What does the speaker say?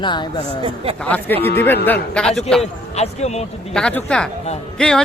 না, এবার হয় না। তা আজকে কি দিবেন? দেন টাকা চুক্তা। আজকে মোট। টাকা চুক্তা। হ্যাঁ। কি?